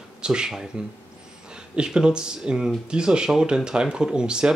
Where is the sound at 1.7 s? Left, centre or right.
Centre.